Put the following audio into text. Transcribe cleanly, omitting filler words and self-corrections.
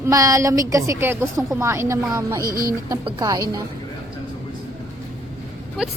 Malamig kasi kaya gustong kumain ng mga maiinit na pagkain na. What's